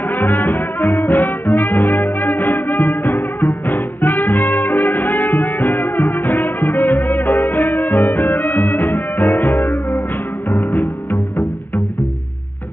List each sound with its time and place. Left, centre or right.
0.1 s music: left